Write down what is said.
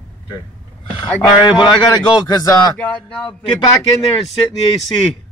Okay. All right, but I got to go because I got nothing. Get back in there and sit in the AC.